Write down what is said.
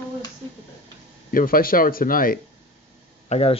Yeah, but if I shower tonight, I gotta.